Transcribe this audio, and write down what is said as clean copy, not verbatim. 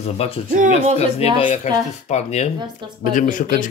Zobaczę, czy gwiazdka No, może z nieba jakaś tu spadnie. Gwiazdka spadnie. Będziemy szukać.